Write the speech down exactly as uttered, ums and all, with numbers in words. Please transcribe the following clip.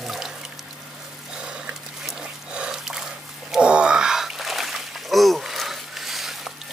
Wah. Uh.